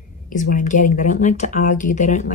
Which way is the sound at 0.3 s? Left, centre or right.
Left.